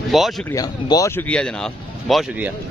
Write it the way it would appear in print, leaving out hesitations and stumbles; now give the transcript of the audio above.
बहुत शुक्रिया, बहुत शुक्रिया जनाब, बहुत शुक्रिया।